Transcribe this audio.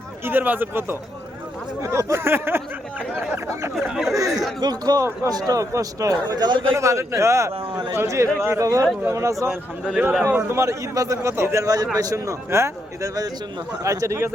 ঈদের বাজেট কত? দুঃখ, কষ্ট, কষ্ট। হ্যাঁ, সজীব, কি খবর, কেমন আছো? আলহামদুলিল্লাহ। তোমার ঈদ বাজেট কত? ঈদের বাজেট ভাই শূন্য। হ্যাঁ, ঈদের বাজেট শূন্য। আচ্ছা, ঠিক আছে।